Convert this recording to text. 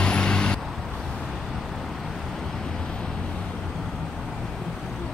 (no speech)